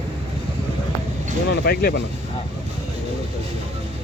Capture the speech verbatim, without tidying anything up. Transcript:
చూడన్న, పైకి లేపన్నా.